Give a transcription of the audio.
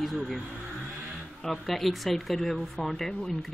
हो गया, आपका एक साइड का जो है वो फॉन्ट है वो इंक्रीज।